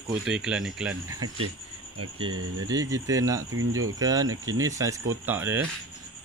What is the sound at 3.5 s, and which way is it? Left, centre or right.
Speech, right.